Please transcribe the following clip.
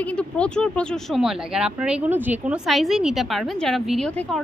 কিন্তু প্রচুর প্রচুর সময় লাগে। আর আপনারা এগুলো যে কোনো সাইজেই নিতে পারবেন। যারা ভিডিও থেকে।